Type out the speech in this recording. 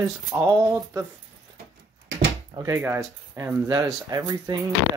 Is all the... Okay, guys, and that is everything.